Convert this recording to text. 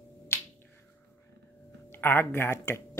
I got the